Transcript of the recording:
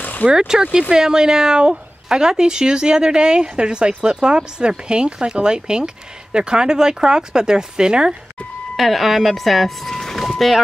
We're a turkey family now. I got these shoes the other day. They're just like flip-flops. They're pink, like a light pink. They're kind of like Crocs, but they're thinner. And I'm obsessed. They are.